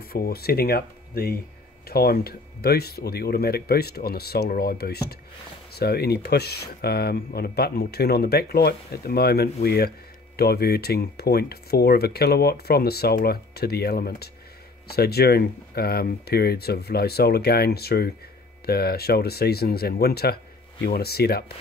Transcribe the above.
For setting up the timed boost or the automatic boost on the solar iBoost. So any push on a button will turn on the backlight. At the moment we're diverting 0.4 of a kilowatt from the solar to the element. So during periods of low solar gain through the shoulder seasons and winter, you want to set up